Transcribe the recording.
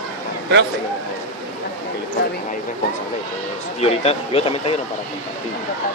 Profe. Que ellos están ahí responsables de todo eso. Y ahorita ellos también trajeron para compartir.